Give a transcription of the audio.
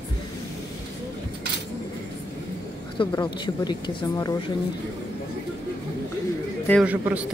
Кто брал чебуреки замороженные? Да я уже просто.